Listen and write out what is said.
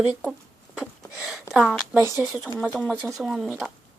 말실수 정말 정말 죄송합니다.